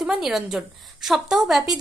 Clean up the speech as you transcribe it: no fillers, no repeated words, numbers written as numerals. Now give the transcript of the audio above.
নিরঞ্জন। সপ্তাহব্যাপী।